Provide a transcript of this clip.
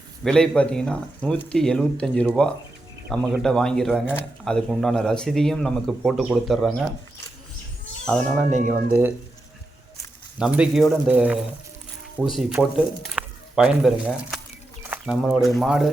விலை பார்த்திங்கன்னா 175 ரூபா நம்மக்கிட்ட வாங்கிடுறாங்க. அதுக்கு உண்டான ரசீதையும் நமக்கு போட்டு கொடுத்துட்றாங்க. அதனால் நீங்கள் வந்து நம்பிக்கையோடு அந்த ஊசி போட்டு பயன்பெறுங்க. நம்மளுடைய மாடு.